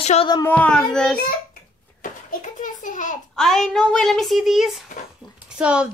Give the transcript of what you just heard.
Show them more of this. Look. It could twist your head. I know. Wait, let me see these. So.